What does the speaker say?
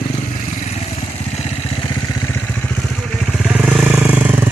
(no speech)